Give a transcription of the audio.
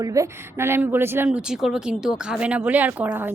বলবে, নাহলে আমি বলেছিলাম লুচি করবো, কিন্তু ও খাবে না বলে আর করা হয়নি।